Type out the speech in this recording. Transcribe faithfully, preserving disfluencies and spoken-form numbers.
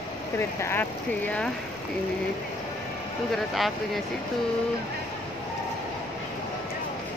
Kereta api ya, ini itu kereta apinya situ.